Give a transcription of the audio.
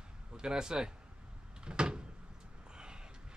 What can I say?